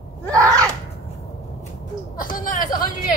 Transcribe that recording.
That's 100.